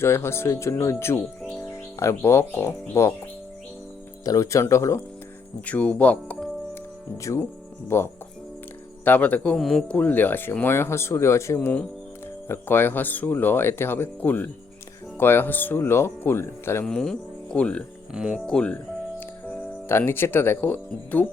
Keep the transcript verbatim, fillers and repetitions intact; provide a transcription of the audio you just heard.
জয় হস্যের জন্য জু, আর ব ক বক, তাহলে উচ্চারণটা হলো যুবক, যুবক। তারপর দেখো মুকুল দেওয়া আছে, ময় হস্যু দেওয়া আছে মু, আর কয় হস্যু ল, এতে হবে কুল, কয় হস্যু ল কুল, তাহলে মু কুল, মুকুল। তার নিচেরটা দেখো দুপ।